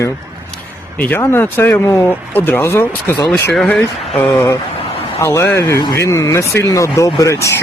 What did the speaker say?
І я на це йому одразу сказав, що я гей, але він не сильно добре.